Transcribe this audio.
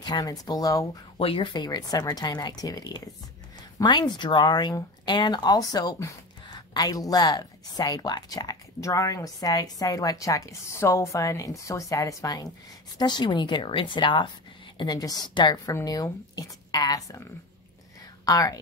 Comments below what your favorite summertime activity is. Mine's drawing, and also I love sidewalk chalk. Drawing with sidewalk chalk is so fun and so satisfying, especially when you get to rinse it off and then just start from new. It's awesome. All right.